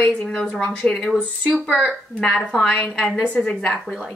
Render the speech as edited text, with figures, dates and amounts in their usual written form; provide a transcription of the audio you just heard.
Even though it was the wrong shade. It was super mattifying, and this is exactly like